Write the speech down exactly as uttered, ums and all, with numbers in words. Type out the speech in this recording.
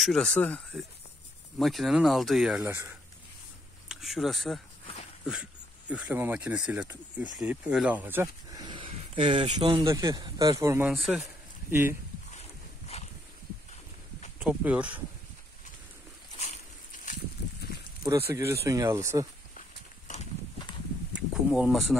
Şurası makinenin aldığı yerler. Şurası üf, üfleme makinesiyle üfleyip öyle alacak. Ee, şu andaki performansı iyi. Topluyor. Burası Giresun yağlısı. Kum olmasına